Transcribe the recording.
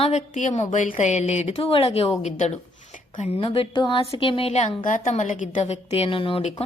ವ್ಯಕ್ತಿಯ ಮೊಬೈಲ್ ಕೈಯಲ್ಲಿ ಹಿಡಿದು ಒಳಗೆ ಹೋಗಿದ್ದಳು. ಕಣ್ಣು ಬಿಟ್ಟು ಹಾಸಿಗೆ ಮೇಲೆ ಅಂಗಾತ ಮಲಗಿದ್ದ ವ್ಯಕ್ತಿಯನ್ನು ನೋಡಿಕೊಂಡು.